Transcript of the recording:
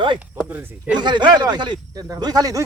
এই সব ধরে দিছি। দুই খালি, দুই খালি, দুই খালি, দুই।